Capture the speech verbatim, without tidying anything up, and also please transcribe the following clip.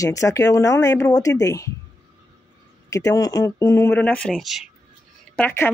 Gente, só que eu não lembro o outro I D. Que tem um, um, um número na frente. Pra cá.